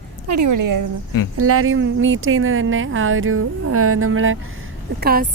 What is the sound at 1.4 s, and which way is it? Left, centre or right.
A woman's voice, right.